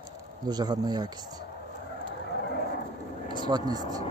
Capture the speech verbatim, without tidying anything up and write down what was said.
Дуже гарна якість. Кислотність.